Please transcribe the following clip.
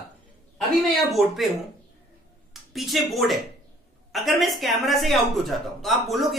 अभी मैं यहां बोर्ड पे हूं, पीछे बोर्ड है, अगर मैं इस कैमरा से आउट हो जाता हूं तो आप बोलोगे।